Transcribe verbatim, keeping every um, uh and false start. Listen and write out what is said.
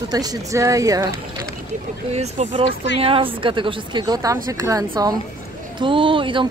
Tutaj się dzieje. Tu jest po prostu miazga tego wszystkiego. Tam się kręcą. Tu idą.